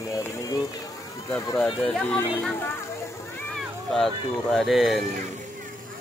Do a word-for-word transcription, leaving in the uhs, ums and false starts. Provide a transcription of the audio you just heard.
Hari Minggu kita berada di Baturaden.